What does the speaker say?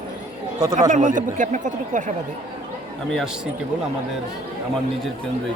আপনার কতটা আশাবাদী মন্তব্য কি? আপনি কতটুকু আশাবাদী? আমি আসছি কেবল আমার নিজের কেন্দ্র।